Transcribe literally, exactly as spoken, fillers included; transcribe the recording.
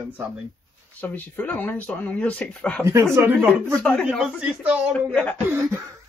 Den samling. Så hvis I føler, at nogle af historierne, nogen I har set før, Ja, så er det nok, fordi de så er det nok, var sidste år nogle gange.